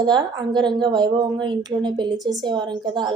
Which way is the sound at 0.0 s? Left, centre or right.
Centre.